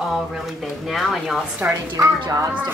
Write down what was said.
All really big now, and y'all started doing jobs to